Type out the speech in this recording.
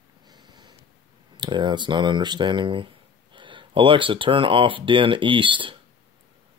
Yeah, it's not understanding me. Alexa, turn off Den East.